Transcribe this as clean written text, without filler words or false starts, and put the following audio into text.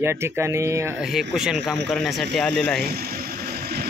या ठिकाणी हे कुशन काम करण्यासाठी आलेलं आहे.